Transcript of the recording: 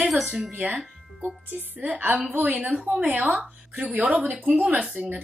그래서 준비한 꼭지스 안 보이는 홈헤어, 그리고 여러분이 궁금할 수 있는